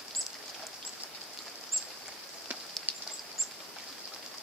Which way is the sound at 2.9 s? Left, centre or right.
Right.